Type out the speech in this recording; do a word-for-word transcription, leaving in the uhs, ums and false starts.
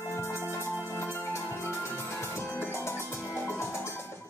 (no speech)